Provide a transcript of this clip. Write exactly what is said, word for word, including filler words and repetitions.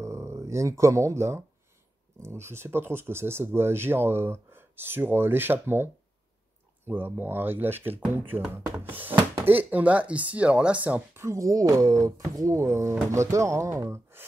Il y a une commande là. Je sais pas trop ce que c'est. Ça doit agir euh, sur euh, l'échappement. Voilà, bon, un réglage quelconque. Et on a ici, alors là, c'est un plus gros, euh, plus gros euh, moteur. Hein.